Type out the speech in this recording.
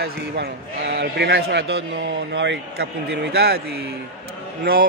I bueno, el primer any sobretot no va haver cap continuïtat i no.